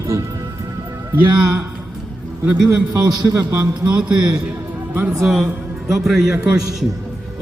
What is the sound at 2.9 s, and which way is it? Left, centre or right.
Speech, right.